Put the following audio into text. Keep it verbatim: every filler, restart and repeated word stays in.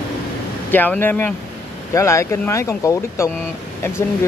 Chào anh em nha. Trở lại kênh máy công cụ Đức Tùng, em xin.